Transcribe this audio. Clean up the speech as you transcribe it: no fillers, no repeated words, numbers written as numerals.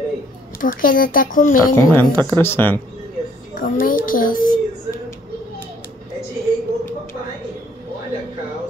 Porque ele tá comendo. Tá comendo, tá crescendo. Como é que é esse? É de rei igual do papai. Olha a calça.